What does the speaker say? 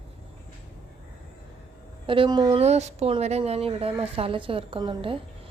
ഒരു 3 സ്പൂൺ വരെ ഞാൻ ഇവിടെ മസാല ചേർക്കുന്നുണ്ട്.